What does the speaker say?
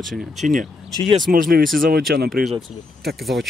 Чи ні? Чи є можливість і заводчанам приїжджати сюди? Так.